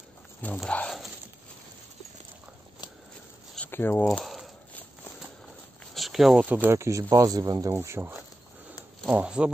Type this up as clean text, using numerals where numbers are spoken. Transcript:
Dobra. Szkieło. Szkieło to do jakiejś bazy będę musiał. O, zobacz.